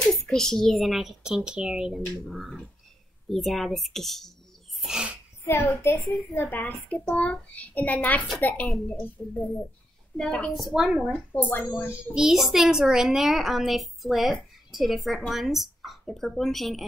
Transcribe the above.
The squishies, and I can carry them along. These are all the squishies. So this is the basketball, and then that's the end of the No, there's one more. Well, one more. These things were in there. They flip to different ones. They're purple and pink.